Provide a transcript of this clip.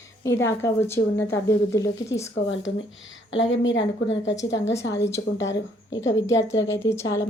మీ దాకా వచ్చి ఉన్నత అభివృద్ధిలోకి తీసుకోవాల్తుంది. అలాగే మీరు అనుకున్నది ఖచ్చితంగా సాధించుకుంటారు. ఇక విద్యార్థులకైతే చాలా.